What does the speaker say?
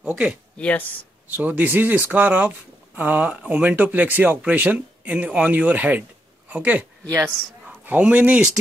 Okay. Yes. So this is scar of omentopexy operation on your head. Okay. Yes. How many